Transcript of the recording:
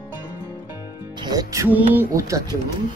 대충 5자쯤.